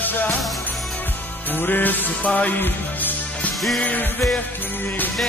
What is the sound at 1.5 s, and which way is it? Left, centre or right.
Music, left.